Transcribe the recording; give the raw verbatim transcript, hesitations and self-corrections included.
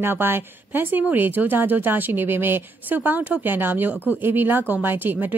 နောက်ပိုင်း ဖမ်းဆီးမှုတွေ ကြိုးကြားကြိုးကြားရှိနေပေမဲ့ စုပေါင်းထုတ်ပြန်တာမျိုး အခု ဧပြီလကုန်ပိုင်းထိ မတွေ့